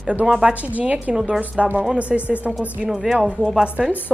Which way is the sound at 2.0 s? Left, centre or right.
Right.